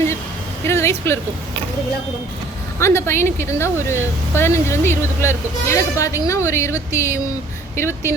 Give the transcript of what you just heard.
20 வயசுக்குள்ளே இருக்கும். அந்த பையனுக்கு இருந்தால் ஒரு 15லேருந்து 20க்குள்ளே இருக்கும். எனக்கு பார்த்தீங்கன்னா ஒரு 20 24.